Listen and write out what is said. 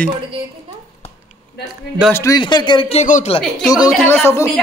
Dustbin କିଏ କହୁଥିଲା? ତୁ କହୁଥିଲୁ ନା ସବୁ।